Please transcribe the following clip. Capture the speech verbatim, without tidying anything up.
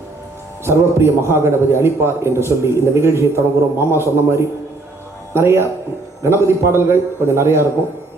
சர்வப்பிரிய மகா கணபதி அளிப்பார் என்று சொல்லி இந்த நிகழ்ச்சியை தொடங்குகிறோம். மாமா சொன்ன மாதிரி நிறையா கணபதி பாடல்கள் கொஞ்சம் நிறையா இருக்கும்.